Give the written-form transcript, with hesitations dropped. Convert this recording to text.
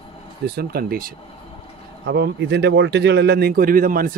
This one condition. അപ്പം ഇതിന്റെ വോൾട്ടേജുകളെല്ലാം നിങ്ങൾക്ക് ഒരുവിധം മനസ്സിലായി.